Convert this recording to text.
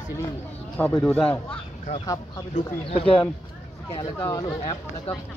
ซีรีส์ เข้าไปดูได้ ครับเข้าไปดูฟรี สแกน สแกนแล้วก็โหลดแอป แล้วก็